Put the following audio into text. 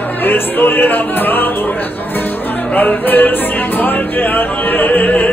Estoy enamorado, tal vez igual que ayer.